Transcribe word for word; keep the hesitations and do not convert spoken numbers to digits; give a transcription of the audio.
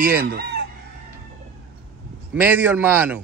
Viendo. Medio hermano.